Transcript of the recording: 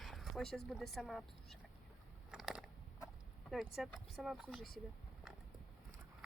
Ой, сейчас буде самообслуживание. Давай, це сама обслужи себя.